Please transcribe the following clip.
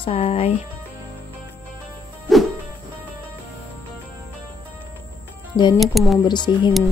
Selesai. Dan ini aku mau bersihin.